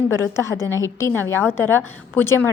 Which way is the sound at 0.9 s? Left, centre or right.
Left.